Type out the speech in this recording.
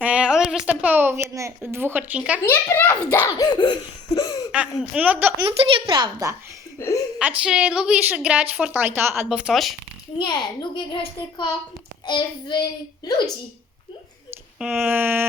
On już występował w dwóch odcinkach. Nieprawda! A, no to nieprawda. A czy lubisz grać w Fortnite'a albo w coś? Nie, lubię grać tylko w ludzi.